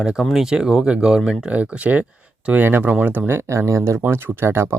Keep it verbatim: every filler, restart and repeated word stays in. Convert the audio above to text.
Company છે, okay, government છે, તો એના પ્રમાણે તમને આની અંદર પણ છૂટછાટ આપવામાં.